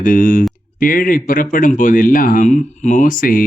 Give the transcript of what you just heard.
பேழை புறப்படும் போதெல்லாம் மோசே